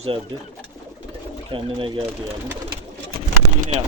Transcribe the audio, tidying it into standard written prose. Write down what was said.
Düzeldi. Kendine geldi yani. İğne.